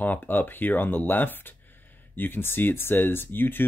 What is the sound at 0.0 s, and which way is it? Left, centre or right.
Speech, left.